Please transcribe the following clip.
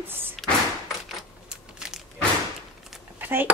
A plate.